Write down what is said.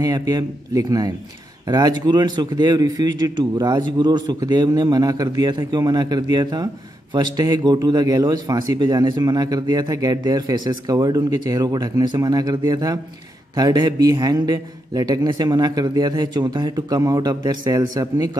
है या फिर लिखना है। Rajguru and Sukhdev refused to, Rajguru और सुखदेव ने मना कर दिया था। क्यों मना कर दिया था? फर्स्ट है go to the gallows, फांसी पे जाने से मना कर दिया था। Get their faces covered, उनके चेहरों को ढकने से मना कर दिया था। थर्ड है बी हैंग्ड, लटकने से मना कर दिया था। चौथा है to come out of their cells, अपनी।